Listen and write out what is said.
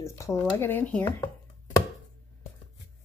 Just plug it in here.